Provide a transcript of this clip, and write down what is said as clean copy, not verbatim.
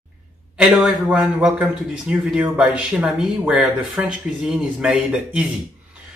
Hello everyone, welcome to this new video by Chez Mamie, where the French cuisine is made easy.